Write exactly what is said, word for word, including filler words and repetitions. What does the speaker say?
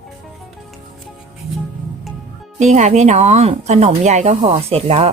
นี่ค่ะพี่น้องขนมยายก็ห่อเสร็จแล้ว